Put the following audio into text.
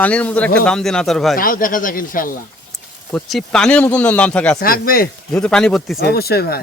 পানির মতন একটা দাম দিন আতর ভাই। তাও দেখা যাক ইনশাআল্লাহ। করছি পানির মতন দাম থাকে আজকে। থাকবে। যেহেতু পানি পড়তেছে। অবশ্যই ভাই।